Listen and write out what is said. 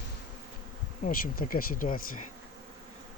В общем, така ситуація.